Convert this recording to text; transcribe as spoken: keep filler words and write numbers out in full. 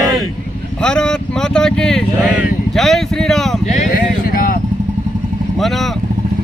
భారత్ మాతాకి జై. శ్రీరామ్. మన.